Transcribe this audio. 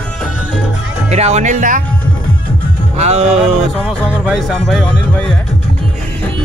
ଏଟା ଅନିଲ ଦା। ଆଉ ସମସ୍ତଙ୍କର ଭାଇ, ସାନ ଭାଇ ଅନିଲ ଭାଇ ହେ।